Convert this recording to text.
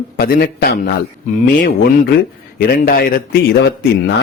18ஆம் நாள் மே 1, 2024.